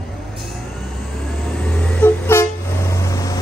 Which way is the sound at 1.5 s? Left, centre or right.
Centre.